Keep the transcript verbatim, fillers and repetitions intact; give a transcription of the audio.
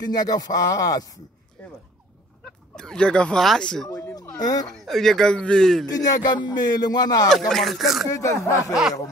Ke nyaka fase. O nyaka fase. Eh? O nyaka mmele. Ke nyaka mmele ngwanaka mara se ka ntsetsa sefahlego.